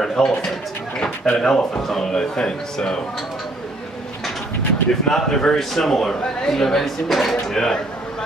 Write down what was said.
An elephant. Had an elephant on it, I think, so. If not, they're very similar. Yeah, very similar. Yeah.